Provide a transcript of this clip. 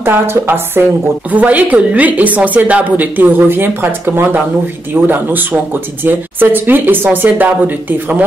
4 à 5 gouttes. Vous voyez que l'huile essentielle d'arbre de thé revient pratiquement dans nos vidéos, dans nos soins quotidiens. Cette huile essentielle d'arbre de thé, vraiment,